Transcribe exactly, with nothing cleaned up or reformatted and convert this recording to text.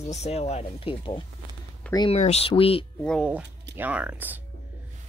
The sale item, people. Premier Sweet Roll Yarns.